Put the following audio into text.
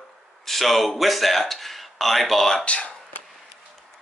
So with that, I bought